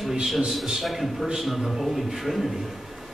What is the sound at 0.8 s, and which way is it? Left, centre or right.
A man's voice, centre.